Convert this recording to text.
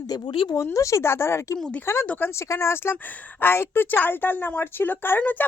দেবুরই বন্ধু, সেই দাদার আর কি মুদিখানার দোকান, সেখানে আসলাম। একটু চাল টাল নেওয়ার ছিল, কারণ হচ্ছে।